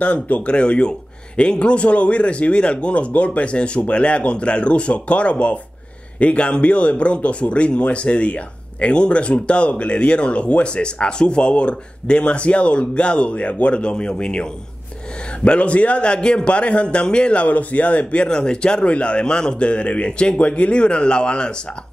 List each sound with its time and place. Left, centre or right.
0.0 s a man's voice: left